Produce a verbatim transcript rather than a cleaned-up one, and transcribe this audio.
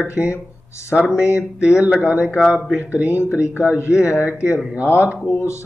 रखें। सर में तेल लगाने का बेहतरीन तरीका ये है कि रात को।